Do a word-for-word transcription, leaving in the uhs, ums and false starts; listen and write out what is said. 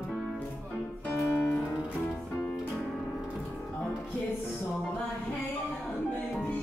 A kiss on the hand may be.